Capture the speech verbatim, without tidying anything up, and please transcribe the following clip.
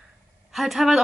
Halt teilweise auch.